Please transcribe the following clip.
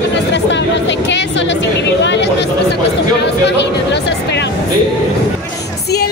Nuestras tablas de queso, los individuales, nuestros acostumbrados fajines, los esperamos. Si el